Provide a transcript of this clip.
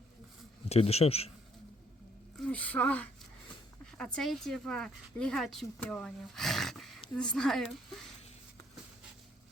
Це дешевше. Ну що? А це типа Ліга Чемпіонів. Не знаю.